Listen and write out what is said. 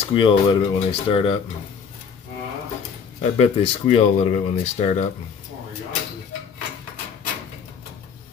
Squeal a little bit when they start up. I bet they squeal a little bit when they start up. Oh my gosh.